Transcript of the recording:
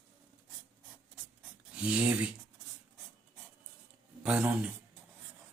AB 11.